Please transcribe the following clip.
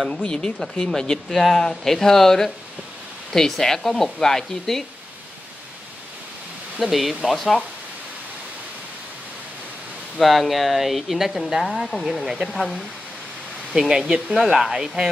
Quý vị biết là khi mà dịch ra thể thơ đó thì sẽ có một vài chi tiết nó bị bỏ sót. Và ngài Inda Chanda, có nghĩa là ngài Chánh Thân, thì ngài dịch nó lại theo.